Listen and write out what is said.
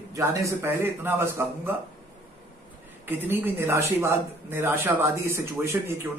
जाने से पहले इतना बस कहूंगा, कितनी भी निराशावादी सिचुएशन ये क्यों।